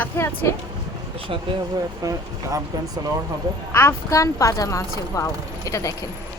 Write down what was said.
সাথে আছে, এর সাথে হবে আপনার আফগান সালোয়ার হবে, আফগান পাজামা আছে। ওয়াও, এটা দেখেন।